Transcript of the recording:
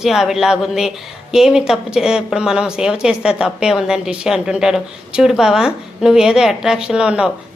ఆవిడలాగుంది, ఏమి తప్పు ఇప్పుడు మనం సేవ చేస్తే తప్పే ఉందని రిషి అంటుంటాడు. చూడు బావా, నువ్వు ఏదో అట్రాక్షన్లో ఉన్నావు.